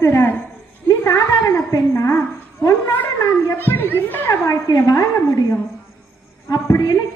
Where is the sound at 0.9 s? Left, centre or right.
Left.